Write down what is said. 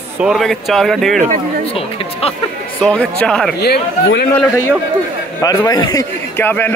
100 रुपए के 4 का 1.5, 100 के 4, 100 के 4। ये वुलन वाला उठाइयो। हर्ष भाई क्या पहन?